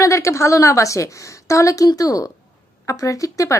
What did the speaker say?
আপনাদেরকে ভালো না বাসে, তাহলে কিন্তু আপনারা টিকতে পারবেন।